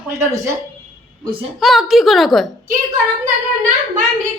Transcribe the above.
উল্টা রইছে বইছে। মা কি করে কয়? কি কর আপনারা না মা।